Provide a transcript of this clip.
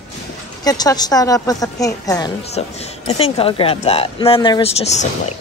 You could touch that up with a paint pen, so I think I'll grab that. And then there was just some like